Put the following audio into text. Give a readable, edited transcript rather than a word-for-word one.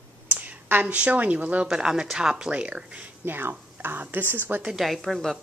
I'm showing you a little bit on the top layer. Now, this is what the diaper looked